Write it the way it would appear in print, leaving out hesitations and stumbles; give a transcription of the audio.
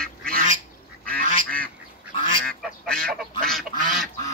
(no speech)